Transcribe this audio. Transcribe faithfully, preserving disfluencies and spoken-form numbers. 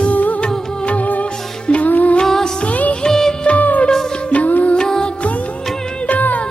నా స్నేహితుడు నాకుండగా.